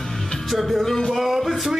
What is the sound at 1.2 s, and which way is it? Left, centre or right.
Music, centre.